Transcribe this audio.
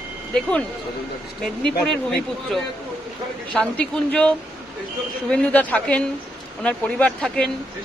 দেখুন, মেদিনীপুরের ভূমিপুত্র শান্তিকুঞ্জ, শুভেন্দুদা থাকেন, ওনার পরিবার থাকেন।